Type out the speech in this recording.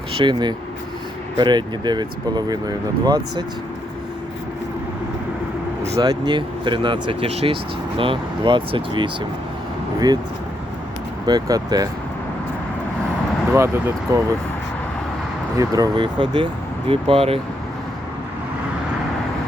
Шини передні 9,5 на 20, задні 13,6 на 28 від БКТ. Два додаткових гідровиходи, дві пари.